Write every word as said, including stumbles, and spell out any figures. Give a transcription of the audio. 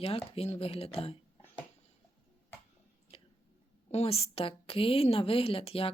Як він виглядає. Ось такий, на вигляд, як.